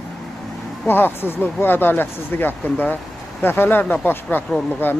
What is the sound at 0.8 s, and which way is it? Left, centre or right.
Speech, left.